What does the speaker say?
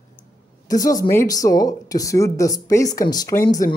This was made so to suit the space constraints in